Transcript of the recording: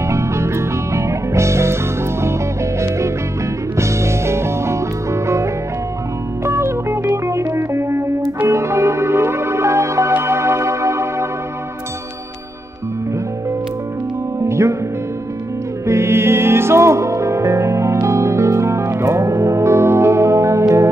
Le vieux paysan.